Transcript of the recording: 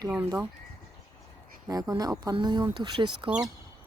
Wyglōndŏ. Jak ône ôpanujōm tu wszystko.